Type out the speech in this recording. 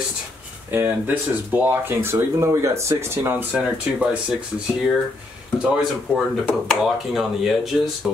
And this is blocking, so even though we got 16 on center, 2x6 is here, it's always important to put blocking on the edges.